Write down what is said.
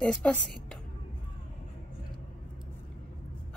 Despacito.